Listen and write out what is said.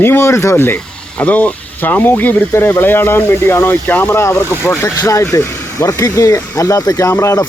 നിയമവിരുദ്ധമല്ലേ? അതോ സാമൂഹ്യ വിരുദ്ധരെ വിളയാടാൻ വേണ്ടിയാണോ ഈ ക്യാമറ അവർക്ക് പ്രൊട്ടക്ഷനായിട്ട് വർക്കിംഗ് അല്ലാത്ത ക്യാമറയുടെ?